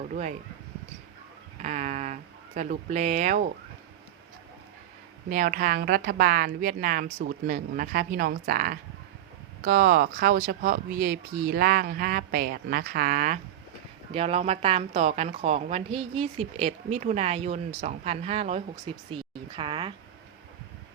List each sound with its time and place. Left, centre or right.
0.0 s speech: right
1.6 s speech: right
5.3 s speech: right